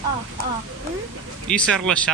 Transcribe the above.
Isso é relaxar.